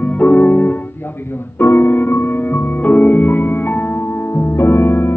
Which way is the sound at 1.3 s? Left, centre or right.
Left.